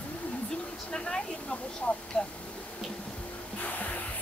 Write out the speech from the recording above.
Yüzümün içine her yerime boşalttı.